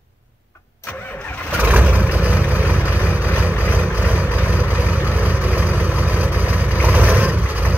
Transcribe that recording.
(no speech)